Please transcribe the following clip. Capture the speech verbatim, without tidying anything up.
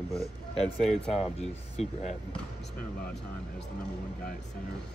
But at the same time, just super happy. You spent a lot of time as the number one guy at center.